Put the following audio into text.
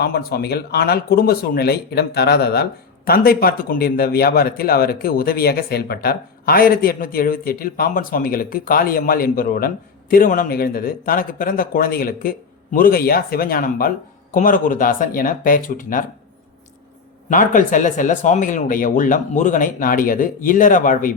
பாம்பன் சுவாமிகள். ஆனால் குடும்ப சூழ்நிலை இடம் தராததால் தந்தை பார்த்து கொண்டிருந்த வியாபாரத்தில் அவருக்கு உதவியாக செயல்பட்டார். 1878 பாம்பன் சுவாமிகளுக்கு காளியம்மாள் என்பவருடன் திருமணம் நிகழ்ந்தது. தனக்கு பிறந்த குழந்தைகளுக்கு முருகையா, சிவஞானம்பாள், குமரகுருதாசன் என பெயர் சூட்டினார். நாட்கள் செல்ல செல்ல சுவாமிகளினுடைய உள்ளம் முருகனை நாடியது. இல்லற வாழ்வை